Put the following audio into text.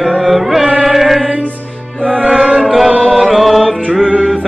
Reigns, the God of truth.